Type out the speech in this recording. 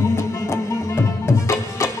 (no speech)